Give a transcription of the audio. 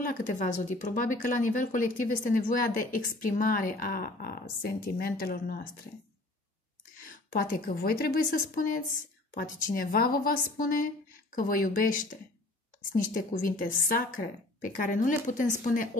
La câteva zodii. Probabil că la nivel colectiv este nevoia de exprimare a sentimentelor noastre. Poate că voi trebuie să spuneți, poate cineva vă va spune că vă iubește. Sunt niște cuvinte sacre pe care nu le putem spune.